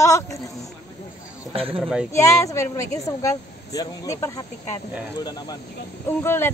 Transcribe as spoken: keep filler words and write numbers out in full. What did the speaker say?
Supaya diperbaiki. Ya, supaya diperbaiki, semoga Biar unggul. Diperhatikan. Ya. Unggul dan aman. Unggul dan.